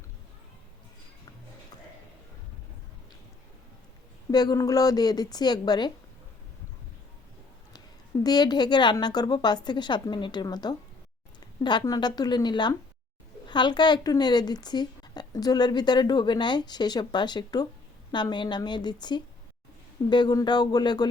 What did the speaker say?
বেগুনগুলোও দিয়ে দিচ্ছি একবারে। দিয়ে ঢেকে রান্না করব 5 থেকে 7 মিনিটের মতো। ঢাকনাটা তুলে নিলাম। হালকা একটু নেড়ে দিচ্ছি, ঝোলের ভিতরে ডুবে নেয় সেই সব পাশ একটু নামিয়ে নামিয়ে দিচ্ছি। বেগুনটাও গলে গলে।